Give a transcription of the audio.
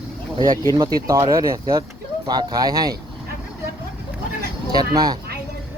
ใครอยากกินมาติดต่อเด้อเนี่ยเดี๋ยวฝากขายให้ แชทมา